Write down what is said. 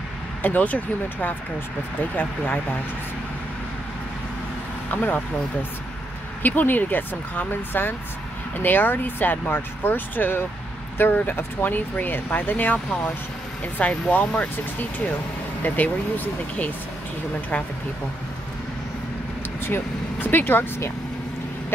And those are human traffickers with fake FBI badges. I'm going to upload this. People need to get some common sense. And they already said March 1st to 3rd of 23 by the nail polish inside Walmart 62 that they were using the case to human traffic people. It's a big drug scam.